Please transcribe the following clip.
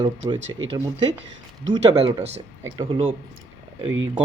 রয়েছে। এটার মধ্যে দুইটা ব্যালট আছে, একটা হলো এই।